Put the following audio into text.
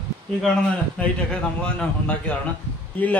ഈ കാണുന്ന ലൈറ്റൊക്കെ നമ്മൾ തന്നെ ഉണ്ടാക്കിയതാണ്. ഈ